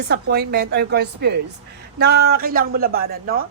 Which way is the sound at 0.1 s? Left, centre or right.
Right.